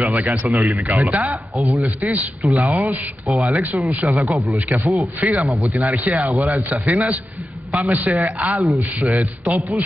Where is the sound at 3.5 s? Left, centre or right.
Right.